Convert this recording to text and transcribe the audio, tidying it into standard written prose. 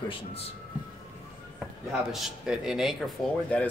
Cushions. You have an anchor forward, that is.